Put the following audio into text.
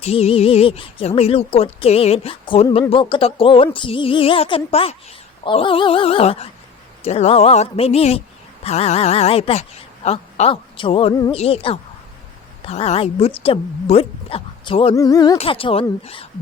ทียังไม่รู้กฎเกณฑ์คนบนบกก็ตะโกนเชียร์กันไปโอ้ จะรอดไหมนี่พายไปเอาเอาชนอีกเอา พายบึดจะบึดเอาชนแค่ชน